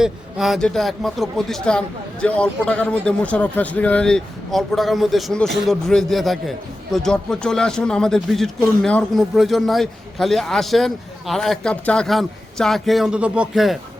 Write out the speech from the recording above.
যেটা একমাত্র প্রতিষ্ঠান যে অল্প টাকার মধ্যে মোশাররফ ফ্যাশন গ্যালারি অল্প টাকার মধ্যে সুন্দর সুন্দর ড্রেস দিয়ে থাকে। তো ঝটপট চলে আসুন, আমাদের ভিজিট করুন, নেওয়ার কোনো প্রয়োজন নাই, খালি আসেন আর এক কাপ চা খান। চা খেয়ে অন্তত পক্ষে।